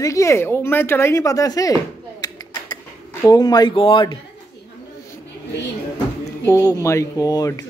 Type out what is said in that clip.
देखिए, ओ मैं चला ही नहीं पाता ऐसे। Oh my God, oh my God.